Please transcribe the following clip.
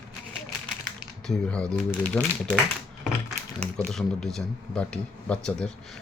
দুই, হ্যাঁ, 2 ভরি ওজন। এটাও কত সুন্দর ডিজাইন, বাটি বাচ্চাদের।